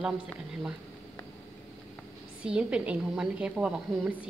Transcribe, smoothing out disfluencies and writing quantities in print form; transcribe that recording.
ล่อมใส่กัน เห็นบ่ สีมันเป็นเองของมันแค่ เพราะว่าบักหุ่งมันส